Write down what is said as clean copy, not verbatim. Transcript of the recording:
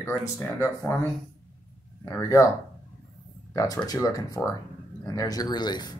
Go ahead and stand up for me. There we go. That's what you're looking for. And there's your relief.